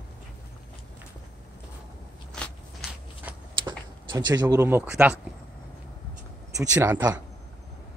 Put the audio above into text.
전체적으로 뭐 그닥 좋진 않다.